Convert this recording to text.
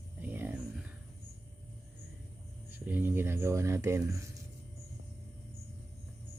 Ayan. So, yan yung ginagawa natin.